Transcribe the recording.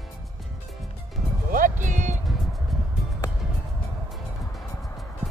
Tô aqui.